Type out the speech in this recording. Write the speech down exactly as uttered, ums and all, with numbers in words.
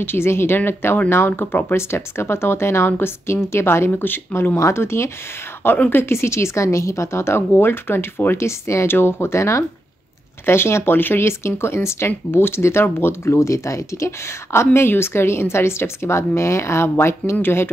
चीज़ें हिडन रखता है और ना उनको प्रॉपर स्टेप्स का पता होता है, ना उनको स्किन के बारे में कुछ मालूमात होती हैं और उनको किसी चीज़ का नहीं पता होता। और gold twenty four के जो होता है ना फेशियल या पॉलिशर, ये स्किन को इंस्टेंट बूस्ट देता है और बहुत ग्लो देता है, ठीक है। अब मैं यूज़ कर रही हूँ इन सारे स्टेप्स के बाद मैं वाइटनिंग जो है।